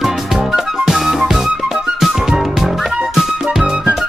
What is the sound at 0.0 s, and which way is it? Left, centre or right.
Music, centre.